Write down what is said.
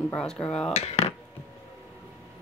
Brows grow out.